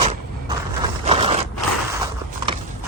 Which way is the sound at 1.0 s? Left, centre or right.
Centre.